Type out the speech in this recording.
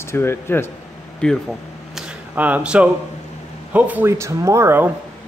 To it, just beautiful. So hopefully tomorrow